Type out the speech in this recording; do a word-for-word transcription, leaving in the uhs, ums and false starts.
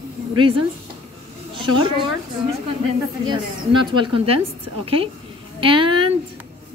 Reasons? Short, Short. مش condensed. Yes. Not well condensed, okay, and.